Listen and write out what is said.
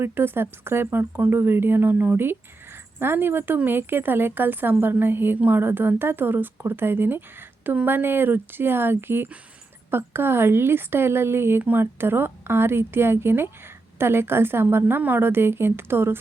ಬಿಟ್ಟು ಸಬ್ಸ್ಕ್ರೈಬ್ ಮಾಡಿಕೊಂಡು ವಿಡಿಯೋನ ನೋಡಿ. ನಾನಿವತ್ತು ಮೇಕೆ ತಲೆಕಾಲು ಸಾಂಬಾರನ್ನ ಹೇಗೆ ಮಾಡೋದು ಅಂತ ತೋರಿಸ್ಕೊಡ್ತಾ ಇದ್ದೀನಿ. ತುಂಬಾ ರುಚಿಯಾಗಿ ಪಕ್ಕಾ ಹಳ್ಳಿ ಸ್ಟೈಲಲ್ಲಿ ಹೇಗೆ ಮಾಡ್ತಾರೋ ಆ ರೀತಿಯಾಗಿಯೇ ತಲೆಕಾಲು ಸಾಂಬಾರನ್ನ ಮಾಡೋದು ಹೇಗೆ ಅಂತ.